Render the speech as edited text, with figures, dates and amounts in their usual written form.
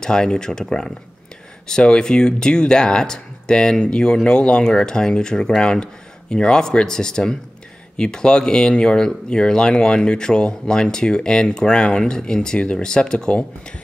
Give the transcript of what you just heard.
Tie neutral to ground. So if you do that, then you are no longer tying neutral to ground in your off-grid system. You plug in your line 1 neutral, line 2, and ground into the receptacle.